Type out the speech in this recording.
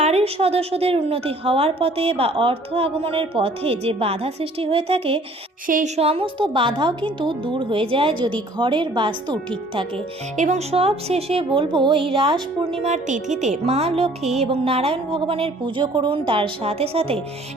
বাড়ির সদস্যদের উন্নতি হওয়ার পথে বা অর্থ আগমনের পথে যে বাধা সৃষ্টি হয়ে থাকে, সেই সমস্ত বাধাও কিন্তু দূর হয়ে যায় যদি ঘরের বাস্তু ঠিক থাকে। এবং সব শেষে বলবো, এই রাস পূর্ণিমার তিথিতে মা লক্ষ্মী এবং নারায়ণ ভগবানের পুজো করুন। তার সাথে সাথে